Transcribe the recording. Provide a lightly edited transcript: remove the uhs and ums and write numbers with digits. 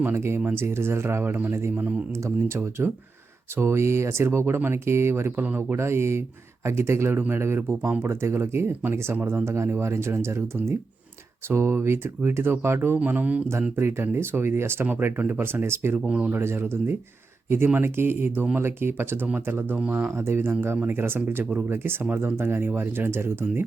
మనకి మంచి రిజల్ట్ రావడం అనేది మనం గమనించవచ్చు. సో ఈ అసిర్బో కూడా మనకి వరి పొలంలో కూడా ఈ అగ్గి తెగులు, మెడవిరుపు, పాంపుడ తెగులకి మనకి సమర్థవంతంగా నివారించడం జరుగుతుంది. సో వీటితో పాటు మనం ధన్ప్రీట్ అండి. సో ఇది అస్టమప్రైట్ 20% SP రూపంలో ఉండడం జరుగుతుంది. ఇది మనకి ఈ దోమలకి, పచ్చదోమ, తెల్లదోమ, అదేవిధంగా మనకి రసం పీల్చే పురుగులకి సమర్థవంతంగా నివారించడం జరుగుతుంది.